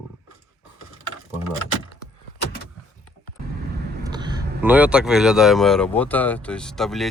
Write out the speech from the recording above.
Погнали. Ну і отак виглядає моя робота. Тобто.